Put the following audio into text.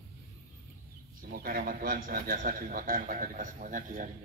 Semoga rahmat Tuhan senantiasa dilimpahkan pada kita semuanya di hari ini.